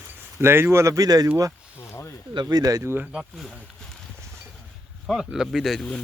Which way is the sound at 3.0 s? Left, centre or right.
Centre.